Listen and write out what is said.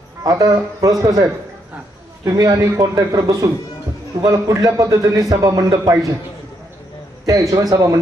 आता पळसकर साहेब, तुम्ही आणि कॉन्ट्रॅक्टर बसून तुम्हाला कुठल्या पद्धतीने सभा मंडप पाहिजे त्या हिशोबाने सभा मंडप.